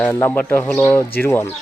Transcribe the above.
নাম্বারটা হলো 01।